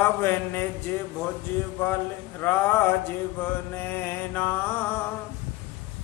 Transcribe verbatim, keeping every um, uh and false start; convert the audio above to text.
निज भुज बल राजीव नैना।